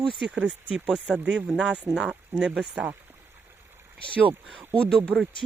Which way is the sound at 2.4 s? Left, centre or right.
Right.